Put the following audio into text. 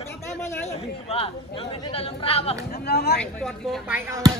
បាទខ្ញុំនេះតែខ្ញុំប្រាប់ ខ្ញុំឡងហើយ ទាត់គោបែកអស់។